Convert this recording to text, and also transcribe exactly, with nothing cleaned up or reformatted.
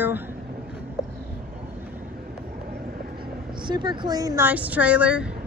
Super clean, nice trailer.